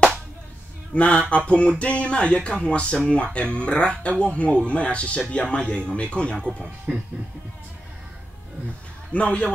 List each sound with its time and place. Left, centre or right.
0.9 s speech: left
9.1 s speech: left